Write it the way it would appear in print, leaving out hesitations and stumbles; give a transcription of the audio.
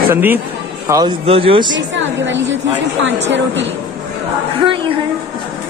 Sandeep, how is the josh? आगे वाली जो थी उसने 5-6 रोटी ली। हाँ यार।